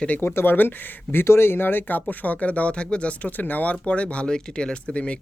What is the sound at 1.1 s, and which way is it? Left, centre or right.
Speech, left.